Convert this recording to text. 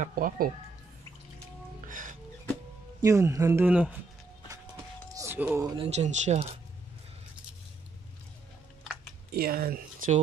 Ako. Yun, nandun oh. So, nandyan siya. Yan. So,